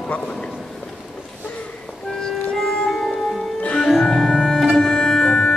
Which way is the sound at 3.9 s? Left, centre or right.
Centre.